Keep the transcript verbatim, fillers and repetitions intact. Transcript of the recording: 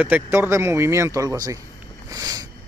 Detector de movimiento, algo así.